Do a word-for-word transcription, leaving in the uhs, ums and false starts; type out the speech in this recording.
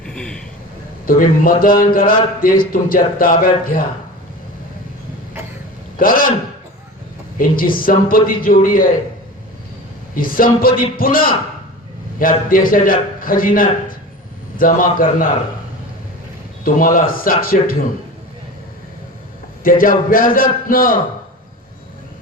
तुम्ही मतदान करा, देश तुमच्या ताब्यात घ्या, कारण यांची संपत्ती जेवढी आहे ही संपत्ती पुन्हा ह्या देशाच्या खजिन्यात जमा करणार, तुम्हाला साक्ष ठेवून त्याच्या व्याजातनं.